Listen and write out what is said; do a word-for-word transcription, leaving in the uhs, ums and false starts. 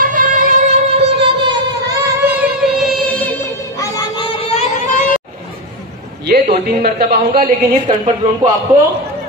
ये दो तीन मरतबा होगा, लेकिन इस कंफर्ट जोन को आपको।